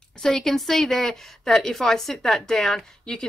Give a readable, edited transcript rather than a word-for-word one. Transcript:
So you can see there that if I sit that down, you can